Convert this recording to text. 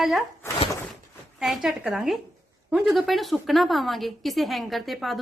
جا اے جھٹک داں گے۔ ہن جدوں آپاں ایہنوں سکنا پاواں گے، کسے ہینگر تے پا۔